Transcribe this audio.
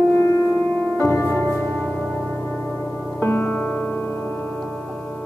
(no speech)